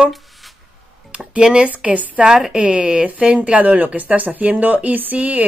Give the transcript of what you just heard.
Tienes que estar centrado en lo que estás haciendo y si